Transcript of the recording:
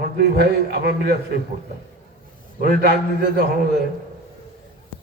দুই ভাই আমরা মিলাদ শরীফ পড়তাম। উনি ডাক দিতে যখন।